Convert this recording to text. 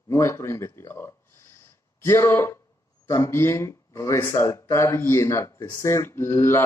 Nuestros investigadores. Quiero también resaltar y enaltecer la